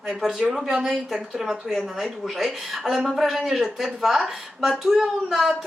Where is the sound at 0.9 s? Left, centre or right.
Centre.